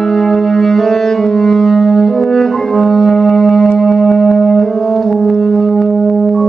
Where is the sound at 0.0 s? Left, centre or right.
Centre.